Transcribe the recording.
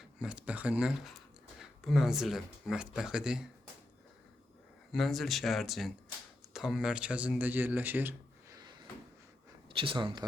Mətbəxindən. Bu mənzilin mətbəxidir. Mənzil şəhərciyin tam mərkəzində yerləşir. 2 sanitar.